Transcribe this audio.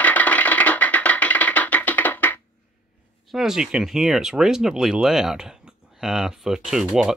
So as you can hear, it's reasonably loud for 2 watts.